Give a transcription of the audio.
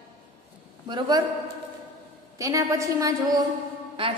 બરોબર? તેના પછીમાં જુઓ, આ.